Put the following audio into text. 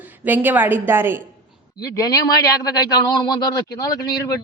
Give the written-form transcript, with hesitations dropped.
ವ್ಯಂಗ್ಯವಾಡಿದ್ದಾರೆ. ಈ ದೆನೆ ಮಾಡಿ ಹಾಕ್ಬೇಕಾಯ್ತು. ಅವ್ನು ಮುಂದರ್ದ ಕಿನಾಲಕ್ಕೆ ನೀರು ಬಿಟ್ಟು.